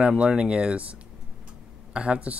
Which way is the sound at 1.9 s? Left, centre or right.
Right.